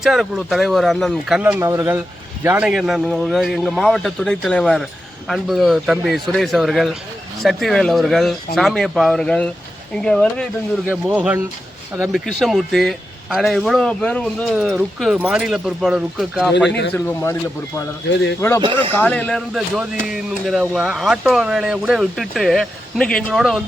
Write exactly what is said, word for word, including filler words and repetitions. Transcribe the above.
பிரச்சார குழு தலைவர் அண்ணன் கண்ணன் அவர்கள், ஜானகி அண்ணன் அவர்கள், எங்கள் மாவட்ட துணைத் தலைவர் அன்பு தம்பி சுரேஷ் அவர்கள், சக்திவேல் அவர்கள், சாமியப்பா அவர்கள், இங்கே வருகை தந்திருக்க மோகன், தம்பி கிருஷ்ணமூர்த்தி, ஆனால் இவ்வளோ பேர் வந்து ருக்கு மாநில பொறுப்பாளர் ருக்குக்கா, பன்னீர்செல்வம் மாநில பொறுப்பாளர், இவ்வளோ பேரும் காலையிலேருந்து ஜோதிங்கிறவங்க ஆட்டோ வேலையை கூட விட்டுட்டு இன்னைக்கு எங்களோட வந்து.